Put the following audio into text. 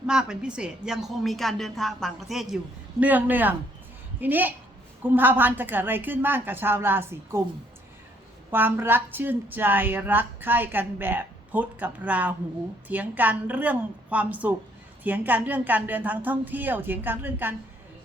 มากเป็นพิเศษยังคงมีการเดินทางต่างประเทศอยู่เนืองเนืองๆ ทีนี้กุมภาพันธ์จะเกิดอะไรขึ้นบ้างกับชาวราศีกุม ความรักชื่นใจรักใคร่กันแบบพุธกับราหู เถียงกันเรื่องความสุข เถียงกันเรื่องการเดินทางท่องเที่ยว เถียงกันเรื่องการ